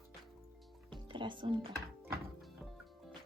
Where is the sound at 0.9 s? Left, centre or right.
Centre.